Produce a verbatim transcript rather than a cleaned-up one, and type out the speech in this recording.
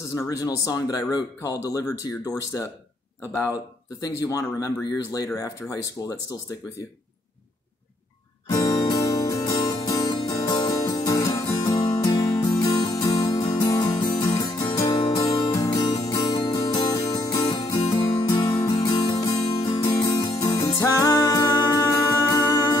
This is an original song that I wrote called Delivered to Your Doorstep, about the things you want to remember years later after high school that still stick with you. Time.